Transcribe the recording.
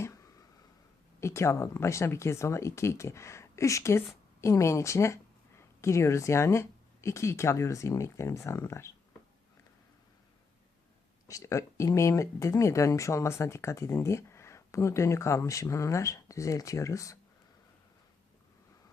2 alalım. Başına bir kez dola, 2 2. 3 kez ilmeğin içine giriyoruz yani. 2 2 alıyoruz ilmeklerimizi hanımlar. İşte ilmeğimi dedim ya dönmüş olmasına dikkat edin diye. Bunu dönük almışım hanımlar. Düzeltiyoruz.